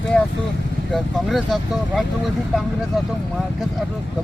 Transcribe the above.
असो, काँग्रेस असो, राष्ट्रवादी काँग्रेस असो, मार्क्स असो.